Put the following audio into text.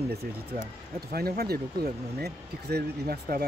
んですよ、実は。あと、ファイナルファンタジー6のね、ピクセルリマスター版。